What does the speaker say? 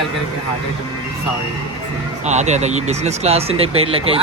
ആൾക്കാർക്ക് heart. Sorry. ആ, അതെ, ഈ ബിസിനസ് ക്ലാസ്സിന്റെ പേരിലൊക്കെ.